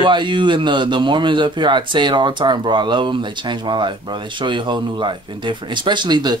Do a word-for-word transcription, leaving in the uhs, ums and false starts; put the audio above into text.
Y U and the, the Mormons up here, I'd say it all the time, bro. I love them. They changed my life, bro. They show you a whole new life and different. Especially the,